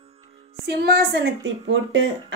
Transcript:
சிம்மாசனத்தை போட்டு.